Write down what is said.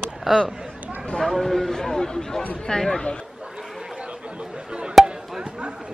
Oh. Hi.